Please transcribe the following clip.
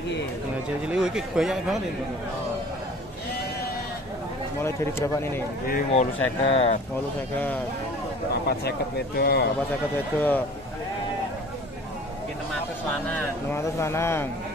Nah, cilik-cilik iki banyak banget ini. Mulai dari berapa ini? Ini 850. 850. 450 wedok. 450 wedok. Iki 600 lanang. 600 lanang.